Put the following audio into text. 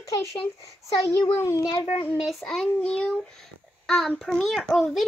So you will never miss a new premiere or video.